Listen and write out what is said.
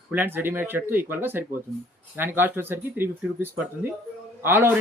Full hands readymade shirt equal గా సరిపోతుంది. దాని కాస్ట్ వచ్చేసరికి ₹350 పడుతుంది. All over.